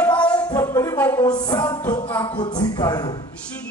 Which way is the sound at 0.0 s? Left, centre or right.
Centre.